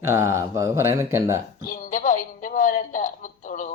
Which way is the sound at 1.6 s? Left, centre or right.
Left.